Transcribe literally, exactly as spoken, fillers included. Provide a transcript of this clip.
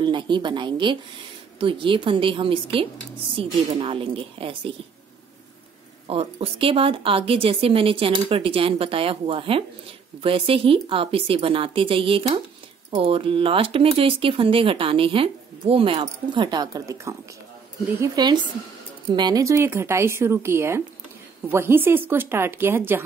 नहीं बनाएंगे। तो ये फंदे हम इसके सीधे बना लेंगे ऐसे ही। और उसके बाद आगे जैसे मैंने चैनल पर डिजाइन बताया हुआ है वैसे ही आप इसे बनाते जाइएगा। और लास्ट में जो इसके फंदे घटाने हैं वो मैं आपको घटा कर दिखाऊंगी। देखिए फ्रेंड्स, मैंने जो ये घटाई शुरू की है वहीं से इसको स्टार्ट किया है जहां।